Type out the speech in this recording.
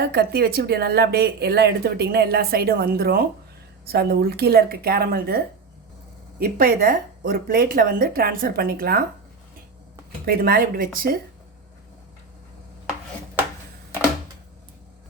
கத்தி வச்சு இப்படி நல்லா அப்படியே எல்லாம் எடுத்து விட்டிங்கன்னா எல்லா சைடும் வந்துடும். ஸோ அந்த உள்கீழே இருக்க கேரமல் இது. இப்போ இதை ஒரு பிளேட்டில் வந்து ட்ரான்ஸ்ஃபர் பண்ணிக்கலாம். இப்போ இது மேலே இப்படி வச்சு.